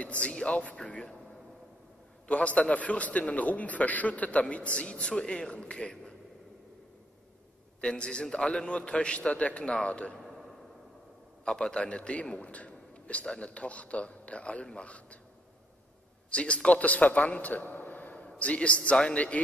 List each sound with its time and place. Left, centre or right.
0.0 s a man's voice: left
2.2 s a man's voice: left
7.8 s a man's voice: centre
11.4 s a man's voice: centre
16.3 s a man's voice: centre